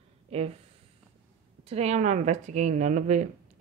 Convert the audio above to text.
If today I'm not investigating none of it.